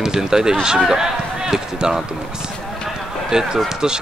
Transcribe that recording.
ム全体でいい守備ができてたなと思います。今年